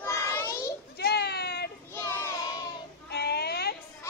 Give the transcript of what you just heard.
Y Z X.